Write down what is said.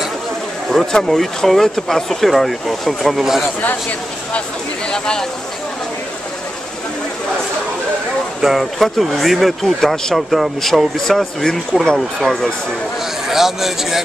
როცა მოითხოვეთ, პასუხი რა იყო ხელმძღვანელობის მხრიდან? და ვთქვათ, ვინმე თუ დაშავდა მუშაობისას, ვინ მკურნალობს მაგას? რამდენიც.